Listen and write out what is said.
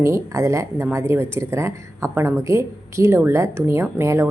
அதில் இந்த மாதிரி வச்சுருக்கிறேன். அப்போ நமக்கு கீழே உள்ள துணியும் மேலே.